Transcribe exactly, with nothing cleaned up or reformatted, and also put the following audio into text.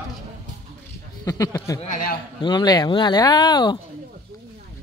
เมื่อแล้ว ลุงคำแหล่เมื่อแล้ว